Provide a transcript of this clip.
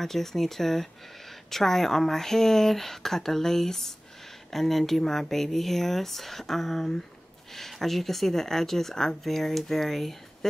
I just need to try it on my head, cut the lace, and then do my baby hairs. As you can see, the edges are very, very